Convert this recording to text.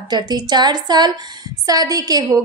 करथी। 4 साल शादी के हो।